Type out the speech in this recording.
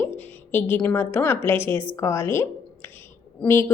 ఈ గిన్నె మొత్తం అప్లై చేసుకోవాలి. మీకు.